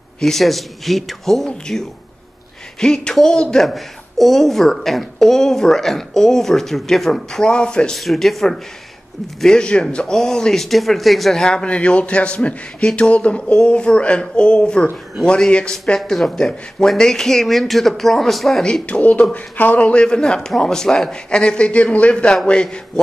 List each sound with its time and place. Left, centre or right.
0.2 s speech: centre
8.0 s speech: centre
16.0 s speech: centre
18.6 s speech: centre
18.9 s speech: left